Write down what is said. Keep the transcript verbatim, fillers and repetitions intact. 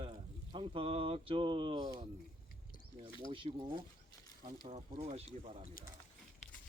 향탁전 네, 모시고 향탁 앞으로 가시기 바랍니다.